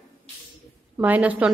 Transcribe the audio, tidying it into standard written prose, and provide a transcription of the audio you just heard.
minus 3.